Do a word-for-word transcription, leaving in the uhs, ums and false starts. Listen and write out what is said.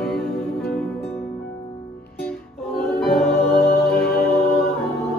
O Lord.